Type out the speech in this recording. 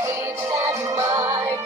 Reached at my